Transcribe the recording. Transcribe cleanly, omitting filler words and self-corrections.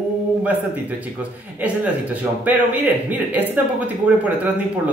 Bastantito, chicos. Esa es la situación. Pero miren, miren, este tampoco te cubre por atrás ni por los